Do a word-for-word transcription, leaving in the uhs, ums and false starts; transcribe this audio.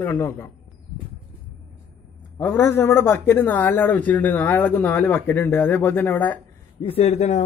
കണ്ടു നോക്കാം. അപ്പോൾ ഫ്രണ്ട്സ്, നമ്മുടെ ബക്കറ്റ് നാലിനവിടെ വെച്ചിട്ടുണ്ട്. നാലാൾക്കും നാല് ബക്കറ്റ് ഉണ്ട്. അതേപോലെ തന്നെ അവിടെ ഈ സൈഡിൽ തന്നെ.